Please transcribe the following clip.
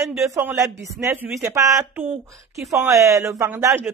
Deux font le business, oui, c'est pas tout qui font le vendage de.